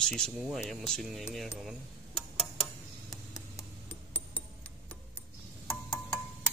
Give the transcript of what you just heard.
Semua ya mesinnya ini ya kawan.